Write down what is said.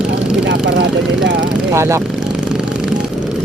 Ang pinaparada nila, ano eh, Alak.